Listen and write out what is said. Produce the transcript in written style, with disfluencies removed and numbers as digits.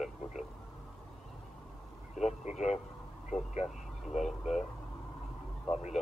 Qocadır. Fikrət Qoca çox gənc illərində tamamilə.